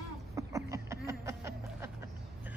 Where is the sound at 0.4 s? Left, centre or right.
Centre.